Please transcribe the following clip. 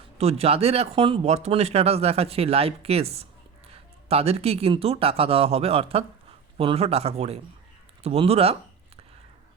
তো যাদের এখন বর্তমানে স্ট্যাটাস দেখাচ্ছে লাইভ কেস, তাদেরকেই কিন্তু টাকা দেওয়া হবে, অর্থাৎ 1500 টাকা করে। তো বন্ধুরা,